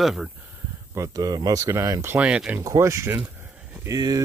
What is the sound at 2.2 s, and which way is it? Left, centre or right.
Speech, right.